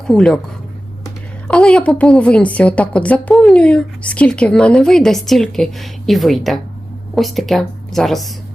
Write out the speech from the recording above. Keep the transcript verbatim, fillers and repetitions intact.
Кульок. Але я по половинці отак от заповнюю, скільки в мене вийде, стільки і вийде. Ось таке зараз.